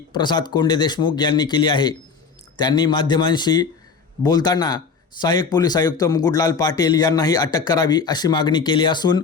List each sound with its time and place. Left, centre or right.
0.1 s speech: centre